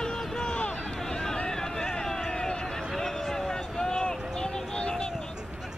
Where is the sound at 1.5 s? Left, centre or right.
Centre.